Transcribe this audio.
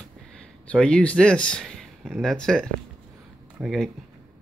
So I use this, and that's it. Okay.